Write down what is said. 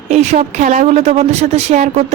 এই সব খেলাগুলো তোমাদের সাথে শেয়ার করতে।